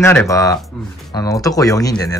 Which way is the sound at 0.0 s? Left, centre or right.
Centre.